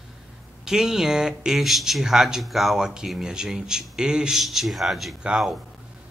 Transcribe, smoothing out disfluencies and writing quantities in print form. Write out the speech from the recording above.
Quem é este radical aqui, minha gente? Este radical